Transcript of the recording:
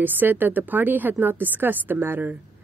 Said that the party had not discussed the matter.